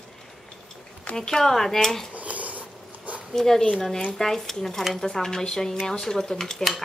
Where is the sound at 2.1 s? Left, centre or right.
Right.